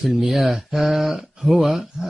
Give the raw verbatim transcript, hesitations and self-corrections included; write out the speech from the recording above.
المياه، فهو.